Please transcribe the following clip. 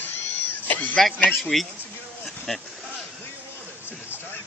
Be back next week.